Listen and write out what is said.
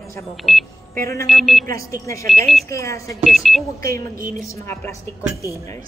Ng sabaw ko. Pero nangamoy plastic na siya, guys. Kaya suggest ko huwag kayong mag-init sa mga plastic containers.